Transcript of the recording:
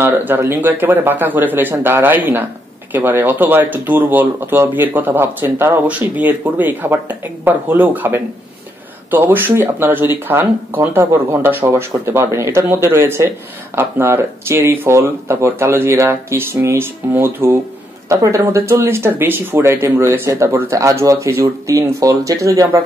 যারা লিঙ্গ একেবারে বাঁকা করে ফেলেছেন, দাঁড়াই না একেবারে, অথবা একটু দুর্বল, অথবা বিয়ের কথা ভাবছেন, তারা অবশ্যই বিয়ের পূর্বে এই খাবারটা একবার হলেও খাবেন। তো অবশ্যই আপনারা যদি খান, ঘন্টা পর ঘন্টা সহবাস করতে পারবেন। এটার মধ্যে রয়েছে আপনার চেরি ফল, তারপর কালোজিরা, কিশমিশ, মধু, তারপর এটার মধ্যে 40টার বেশি ফুড আইটেম রয়েছে। তারপর হচ্ছে আজোয়া খেজুর, 3 ফল, যেটা যদি আমরা